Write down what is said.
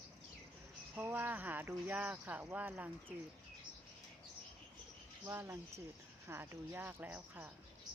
เพราะว่าหาดูยากค่ะ ว่านรางจืด ว่านรางจืดหาดูยากแล้วค่ะ